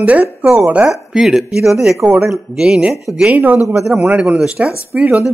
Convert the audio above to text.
வந்து எக்கோவோட ஸ்பீடு, இது வந்து எக்கோவோட கெயின். கெயின் வந்து பார்த்தீங்கன்னா முன்னாடி கொண்டு வந்து வச்சுட்டேன். ஸ்பீடு வந்து